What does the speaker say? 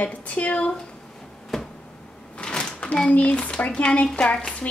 Too. Then these organic dark sweet.